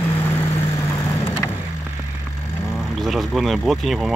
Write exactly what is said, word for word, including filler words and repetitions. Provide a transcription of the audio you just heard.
Безразгонные блоки не помогают.